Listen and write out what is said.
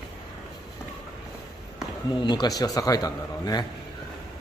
もう昔は栄えたんだろうね。